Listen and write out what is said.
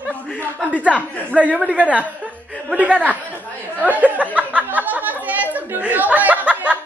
Endi cah? Mlayu mending kana? Mending kana? Ya Allah, Mas Yesus, demi Allah ya.